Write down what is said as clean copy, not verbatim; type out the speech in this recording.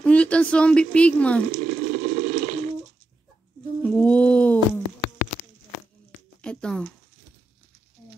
Mutant zombie pigman. Wow. Ito.